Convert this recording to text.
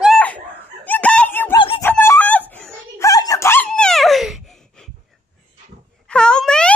You guys, you broke into my house! How'd you get in there? Help me!